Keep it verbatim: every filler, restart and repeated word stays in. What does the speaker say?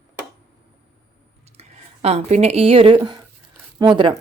ആ പിന്നെ ഈ ഒരു മോതിരം.